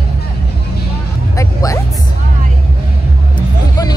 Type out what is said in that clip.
Like, what? People need